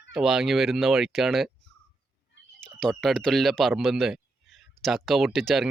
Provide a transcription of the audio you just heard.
വാങ്ങി വരുന്ന വഴിക്കാണ് തൊട്ടടുത്തുള്ള പറമ്പിൽ നിന്ന് ചക്ക പൊട്ടിച്ചിറങ്ങി.